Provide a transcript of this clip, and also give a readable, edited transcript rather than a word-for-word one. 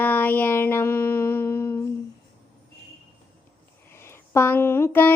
పంక.